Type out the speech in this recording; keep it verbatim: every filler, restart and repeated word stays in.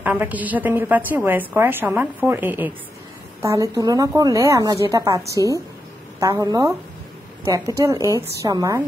আমরা কিসের সাথে মিল পাচ্ছি? ওয়াই স্কোয়ার সমান ফোর এ এক্স। তাহলে তুলনা করলে আমরা যেটা পাচ্ছি তা হলো ক্যাপিটাল এক্স সমান।